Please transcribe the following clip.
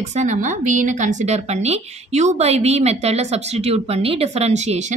எக்ஸை நம்ம வின்னு கன்சிடர் பண்ணி you by we மெத்தடில் சப்ஸ்டிடியூட் பண்ணி டிஃபரன்ஷியேஷன்.